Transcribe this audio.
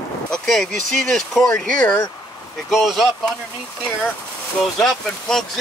Okay, if you see this cord here, it goes up underneath here, goes up and plugs